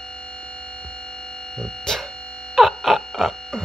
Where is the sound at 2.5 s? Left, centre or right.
Centre.